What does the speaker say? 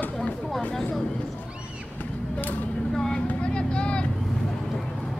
Score, okay?